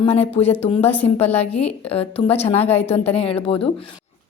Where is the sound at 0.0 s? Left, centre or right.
Left.